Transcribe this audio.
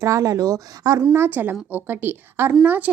క్షేత్రాలలో అరుణాచలం ఒకటి. అరుణాచలం.